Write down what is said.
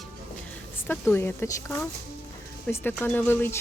Статуеточка. Ось така невеличка.